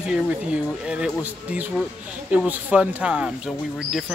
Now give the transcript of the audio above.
Here with you, and it was fun times, and we were different.